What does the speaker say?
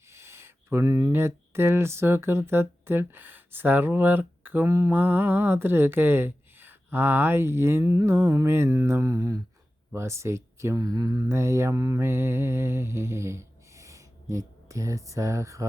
പുണ്യത്തിൽ സുകൃതത്തിൽ സർവർക്കും മാതൃക ആയി ഇന്നുമെന്നും വസിക്കുന്നയമ്മേ. നിത്യസഹാ.